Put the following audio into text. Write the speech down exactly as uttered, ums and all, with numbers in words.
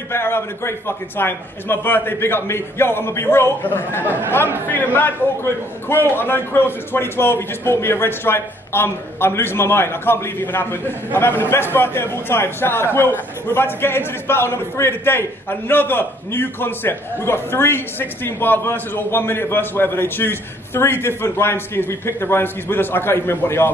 Better having a great fucking time. It's my birthday, big up me. Yo, I'm gonna be real. I'm feeling mad awkward. Quill, I've known Quill since twenty twelve. He just bought me a red stripe. I'm, I'm losing my mind. I can't believe it even happened. I'm having the best birthday of all time. Shout out Quill. We're about to get into this battle number three of the day. Another new concept. We've got three sixteen bar verses or one minute verse, whatever they choose. Three different rhyme schemes. We picked the rhyme schemes with us. I can't even remember what they are.